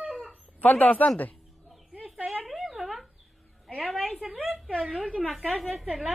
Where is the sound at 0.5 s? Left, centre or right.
Left.